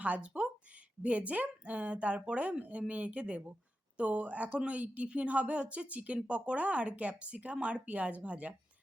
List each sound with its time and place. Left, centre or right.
0.0 s speech: right